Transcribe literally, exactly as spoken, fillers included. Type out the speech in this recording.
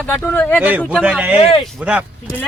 ગટુ નો એ ગટુ ચમ એ ઉભો થા લે, એ ઉભો થા.